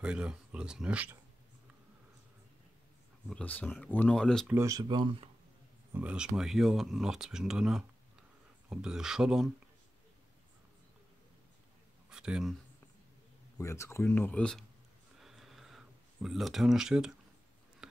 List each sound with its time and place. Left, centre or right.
0.0 s speech: centre
3.3 s speech: centre
4.6 s speech: centre
5.9 s speech: centre
12.1 s a man's voice: centre
13.6 s speech: centre
15.1 s a sound: centre